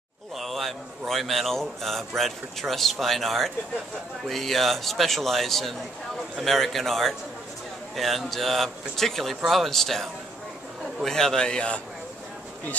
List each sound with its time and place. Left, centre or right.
0.4 s a man's voice: centre
11.1 s speech: centre